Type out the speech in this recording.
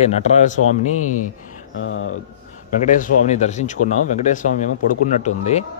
నటరాజ స్వామిని, వెంకటేశ్వర స్వామిని దర్శించుకున్నాం. వెంకటేశ్వర స్వామి ఏమో పడుకున్నట్టు ఉంది.